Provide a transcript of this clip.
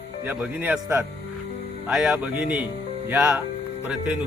ज्या भगिनी असतात, आया भगिनी या प्रथेनुसार.